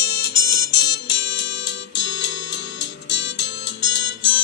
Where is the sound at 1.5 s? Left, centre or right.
Left.